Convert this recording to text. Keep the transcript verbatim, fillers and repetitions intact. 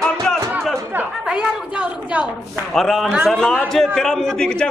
समझा समझा समझा। भैया रुक जाओ रुक जाओ रुक जाओ, आराम से नाच, तेरा मुंह दिख जा।